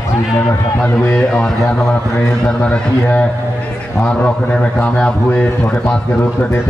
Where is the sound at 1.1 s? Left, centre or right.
Centre.